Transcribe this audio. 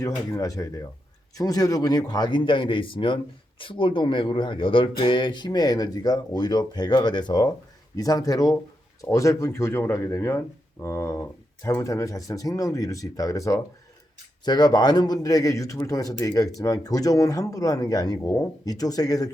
확인을 하셔야 돼요. 흉쇄유돌근이 과긴장이 돼 있으면 추골동맥으로 한 8배의 힘의 에너지가 오히려 배가가 돼서 이 상태로 어설픈 교정을 하게 되면 잘못하면 자칫하면 생명도 잃을 수 있다. 그래서 제가 많은 분들에게 유튜브를 통해서도 얘기하겠지만 교정은 함부로 하는 게 아니고 이쪽 세계에서.